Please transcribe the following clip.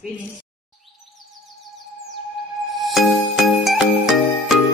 Finish.